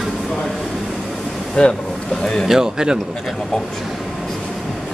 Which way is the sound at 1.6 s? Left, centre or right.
Centre.